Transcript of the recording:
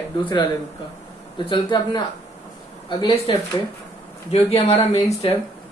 दूसरे वाले रूट का। तो चलते हैं अपने अगले स्टेप पे, जो कि हमारा मेन स्टेप।